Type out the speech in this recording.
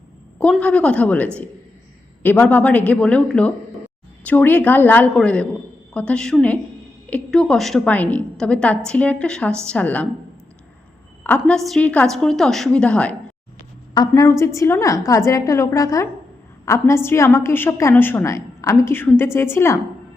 কোনভাবে কথা বলেছি? এবার বাবা রেগে বলে উঠল, চড়িয়ে গাল লাল করে দেব। কথা শুনে একটুও কষ্ট পাইনি, তবে তাচ্ছিলের একটা শ্বাস ছাড়লাম। আপনার স্ত্রীর কাজ করতে অসুবিধা হয়, আপনার উচিত ছিল না কাজের একটা লোক রাখার? আপনার স্ত্রী আমাকে এসব কেন শোনায়? আমি কি শুনতে চেয়েছিলাম?